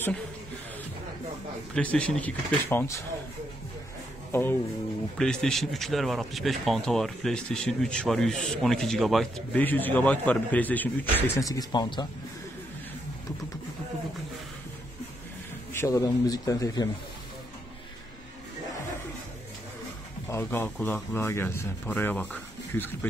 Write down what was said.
PlayStation 2 45 pound. Oh, PlayStation 3'ler var 65 pound'a var. PlayStation 3 var 112 GB. 500 GB var bir PlayStation 3 88 pound'a. İnşallah ben bu müzikten telif yemem. Aga kulaklığa gelsin. Paraya bak. 245.